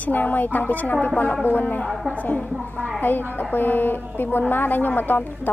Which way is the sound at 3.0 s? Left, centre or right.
Left.